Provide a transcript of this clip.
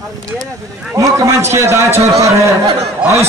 मुख्य मंच के दाएं छोर पर है और।